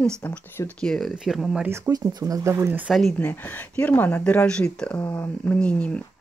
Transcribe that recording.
Потому что все-таки фирма Марья Искусница у нас довольно солидная фирма, она дорожит мнением.